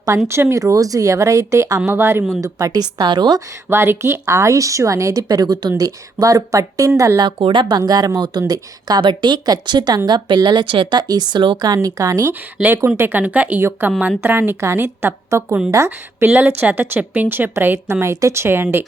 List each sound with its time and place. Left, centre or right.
0.3 s a woman's voice: right
3.7 s a woman's voice: right
7.2 s speech: right
9.0 s speech: right
11.1 s speech: right
12.6 s speech: centre
13.0 s a woman's voice: right
15.7 s a woman's voice: right
16.2 s a woman's voice: right